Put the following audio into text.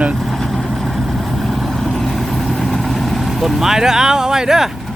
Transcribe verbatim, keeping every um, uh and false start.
ต้นไม้เด้อเอาเอาไว้เด้อ